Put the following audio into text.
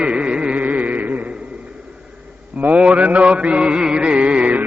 মোর নবীরে।